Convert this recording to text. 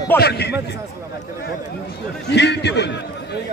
Bor keyingi. Keyingi bo'ldi.